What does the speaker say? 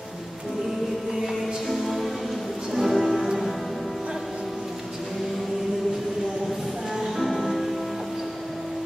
Baby, Mary, John, don't even put up a fight.